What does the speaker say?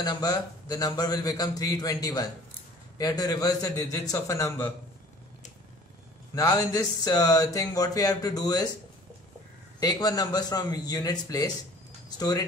Number, the number will become 321. We have to reverse the digits of a number. Now in this thing, what we have to do is take one number from units place, store it.